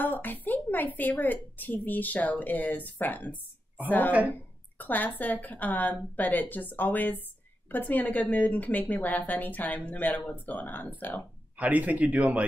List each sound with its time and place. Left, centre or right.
0.0 s a sound: left
1.2 s speech: left
11.5 s speech: right